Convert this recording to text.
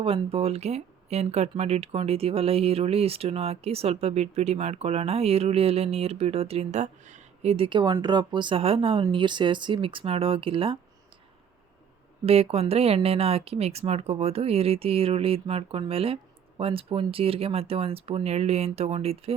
ಒಂದು ಬೌಲ್ಗೆ ಏನು ಕಟ್ ಮಾಡಿ ಇಟ್ಕೊಂಡಿದ್ದೀವಲ್ಲ ಈರುಳ್ಳಿ, ಇಷ್ಟನ್ನು ಹಾಕಿ ಸ್ವಲ್ಪ ಬಿಡಿ ಬಿಡಿ ಮಾಡ್ಕೊಳ್ಳೋಣ. ಈರುಳ್ಳಿಯಲ್ಲೇ ನೀರು ಬಿಡೋದ್ರಿಂದ ಇದಕ್ಕೆ ಒಂದು ಡ್ರಾಪು ಸಹ ನಾವು ನೀರು ಸೇರಿಸಿ ಮಿಕ್ಸ್ ಮಾಡೋ ಹಾಗಿಲ್ಲ. ಬೇಕು ಅಂದರೆ ಎಣ್ಣೆನ ಹಾಕಿ ಮಿಕ್ಸ್ ಮಾಡ್ಕೋಬೋದು. ಈ ರೀತಿ ಈರುಳ್ಳಿ ಇದು ಮಾಡ್ಕೊಂಡ್ಮೇಲೆ 1 ಸ್ಪೂನ್ ಜೀರಿಗೆ ಮತ್ತು 1 ಸ್ಪೂನ್ ಎಳ್ಳು ಏನು ತೊಗೊಂಡಿದ್ವಿ.